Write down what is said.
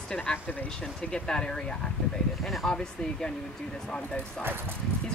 An activation to get that area activated. And obviously, again, you would do this on both sides. He's